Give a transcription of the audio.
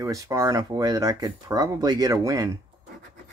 It was far enough away that I could probably get a win.